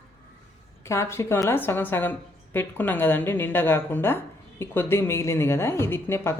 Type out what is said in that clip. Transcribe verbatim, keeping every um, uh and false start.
క్యాప్సికంలో సగం సగం పెట్టుకున్నాం కదండి, నిండా కాకుండా ఈ కొద్దిగా మిగిలింది కదా, ఇది ఇట్నే పక్కన.